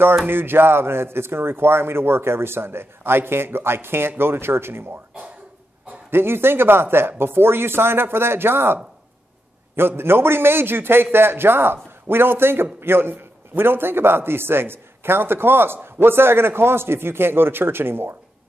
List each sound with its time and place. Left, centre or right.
0.3 s a man's voice: right
6.0 s a man's voice: right
9.8 s a man's voice: right